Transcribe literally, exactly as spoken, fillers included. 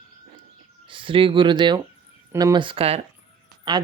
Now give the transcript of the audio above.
श्री गुरुदेव नमस्कार. आज.